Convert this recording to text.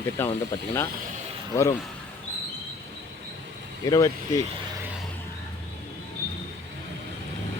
திட்டம் வந்து பார்த்திங்கன்னா வரும் 20.